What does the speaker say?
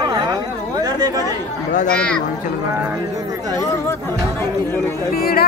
बड़ा ज्यादा दिमाग चल रहा है।